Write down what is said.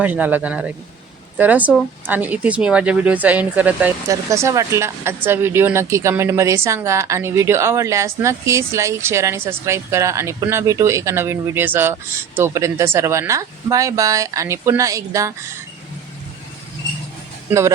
भजनाला जाणार आहे मी. तर असो, आणि इथेच मी माझ्या व्हिडिओचा एंड करत आहे. तर कसा वाटला आजचा व्हिडिओ नक्की कमेंटमध्ये सांगा आणि व्हिडिओ आवडल्यास नक्कीच लाईक, शेअर आणि सबस्क्राईब करा. आणि पुन्हा भेटू एका नवीन व्हिडिओसह. तोपर्यंत सर्वांना बाय बाय आणि पुन्हा एकदा. नवरा.